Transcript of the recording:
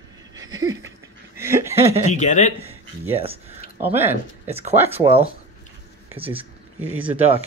Do you get it? Yes. Oh man, it's Quaxwell. Because he's a duck.